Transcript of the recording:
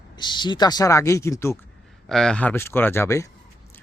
শীত আসার আগেই কিন্তু হারভেস্ট করা যাবে।